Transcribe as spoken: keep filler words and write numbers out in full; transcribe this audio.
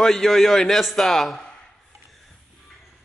Oj, oj, oj, nästa!